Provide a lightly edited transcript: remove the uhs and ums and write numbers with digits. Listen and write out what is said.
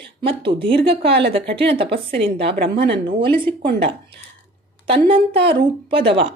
ಮತ್ತು ದೀರ್ಘಕಾಲದ ಕಠಿಣ ತಪಸ್ಸಿನಿಂದ ಬ್ರಹ್ಮನನ್ನು ಒಲಿಸಿಕೊಂಡ. ತನ್ನಂಥ ರೂಪದವ.